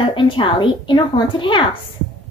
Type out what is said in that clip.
And Charlie in a haunted house.